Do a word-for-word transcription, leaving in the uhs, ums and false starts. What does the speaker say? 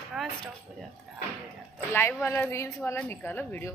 हाँ, स्टॉप हो जाता है, आगे जाता है। लाइव वाला, रील्स वाला निकालो वीडियो।